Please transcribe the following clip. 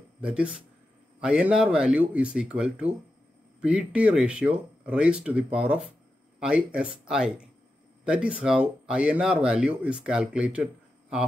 That is, INR value is equal to PT ratio raised to the power of ISI. That is how INR value is calculated.